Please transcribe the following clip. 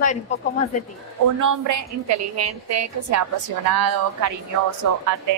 Saber un poco más de ti. Un hombre inteligente que sea apasionado, cariñoso, atento.